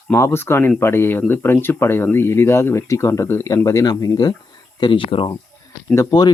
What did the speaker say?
மாபுஸ்கானின் படையை வந்து பிரெஞ்சு படை வந்து எளிதாக வெற்றி கொண்டது என்பதை நாம் இங்கு தெரிஞ்சுக்கிறோம். இந்த போரின்